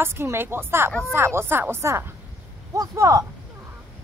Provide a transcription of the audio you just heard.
Asking me, what's that, what's that, what's that, what's that? What's what?